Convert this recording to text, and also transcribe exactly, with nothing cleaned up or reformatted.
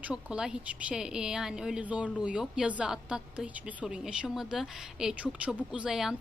Çok kolay, hiçbir şey yani öyle zorluğu yok. Yazı atlattı, hiçbir sorun yaşamadı. E, çok çabuk uzayan,